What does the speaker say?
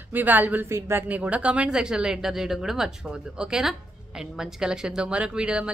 మీ valuable ఫీడ్బ్యాక్ని కూడా comment సెక్షన్లో enter చేయడం కూడా మర్చిపోవద్దు, ఓకేనా? అండ్ మంచి కలెక్షన్తో మరొక వీడియోలో.